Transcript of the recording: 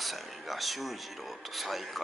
さゆりが修二郎と再会。